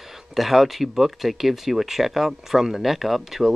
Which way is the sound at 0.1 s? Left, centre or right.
Centre.